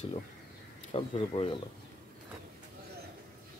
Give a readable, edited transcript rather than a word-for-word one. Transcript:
ছিল, সব ঝরে পড়ে গেল।